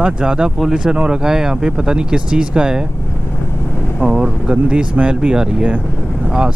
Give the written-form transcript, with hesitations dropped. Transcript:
ज़्यादा पोल्यूशन हो रखा है यहाँ पे, पता नहीं किस चीज़ का है, और गंदी स्मेल भी आ रही है।